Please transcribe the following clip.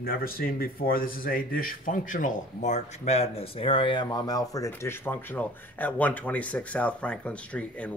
Never seen before. This is a Dishfunctional March Madness. And here I am, I'm Alfred at Dishfunctional at 126 South Franklin Street in